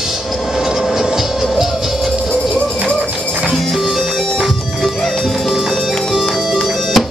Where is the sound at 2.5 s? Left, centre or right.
Left.